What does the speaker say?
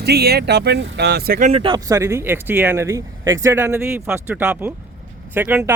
XTA top and second top sir ఇది. XTA అనేది, XZ అనేది first top, second top.